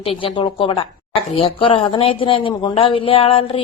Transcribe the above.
Tension ತೊಳ್ಕೊಬೇಡ. ಯಾಕ್ರಿ ಅಕ್ಕೋರ, 15 ದಿನ ನಿಮ್ ಗುಂಡಾವ್ ಇಲ್ಲೇ ಆಳಲ್ರಿ.